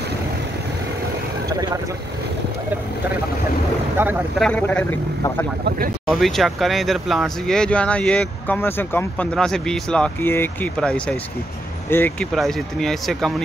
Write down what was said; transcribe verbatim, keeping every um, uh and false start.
अभी चेक करें इधर प्लांट्स, ये जो है ना ये कम से कम पंद्रह से बीस लाख की एक ही प्राइस है इसकी, एक ही प्राइस इतनी है, इससे कम नहीं।